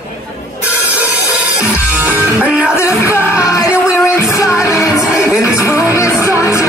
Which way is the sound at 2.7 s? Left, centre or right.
Left.